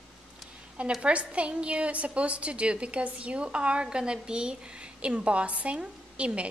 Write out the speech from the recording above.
And the first thing you're supposed to do, because you are gonna be embossing image.